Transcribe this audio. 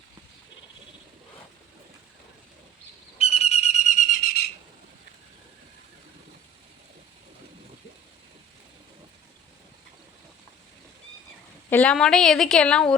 எல்லா மாடும் எதுக்கு எல்லாம்?